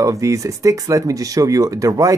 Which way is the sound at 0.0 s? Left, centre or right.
Right.